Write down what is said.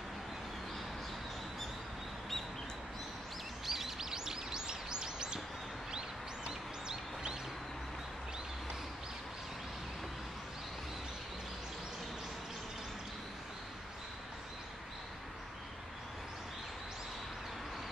(no speech)